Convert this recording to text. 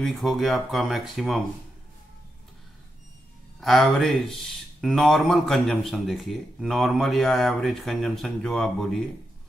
Week हो गया आपका maximum. Average normal consumption देखिए, नॉर्मल या एवरेज कंजम्पशन जो आप बोलिए।